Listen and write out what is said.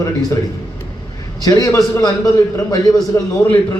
വരെ ഡീസൽ അടിക്കും. ചെറിയ ബസ്സുകൾ 50 ലിറ്ററും വലിയ ബസ്സുകൾ 100 ലിറ്ററും.